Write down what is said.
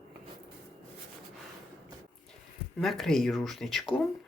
Накрию рушничком.